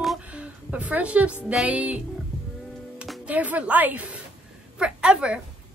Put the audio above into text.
But friendships, they're for life. Forever.